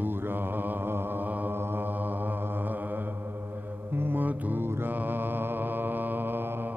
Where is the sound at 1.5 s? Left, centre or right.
Right.